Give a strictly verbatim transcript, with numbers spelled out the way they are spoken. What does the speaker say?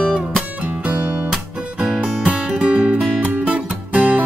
(no speech)